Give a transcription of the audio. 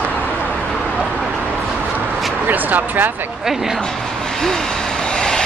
We're gonna stop traffic. I know.